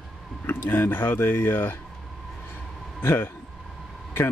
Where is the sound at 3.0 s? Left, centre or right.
Left.